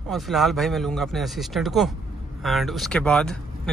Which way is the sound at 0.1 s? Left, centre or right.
Centre.